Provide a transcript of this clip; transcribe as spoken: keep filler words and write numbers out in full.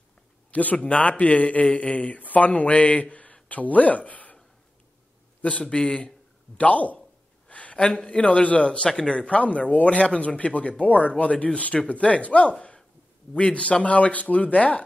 This would not be a, a, a fun way to live. This would be dull. And, you know, there's a secondary problem there. Well, what happens when people get bored? Well, they do stupid things. Well, we'd somehow exclude that.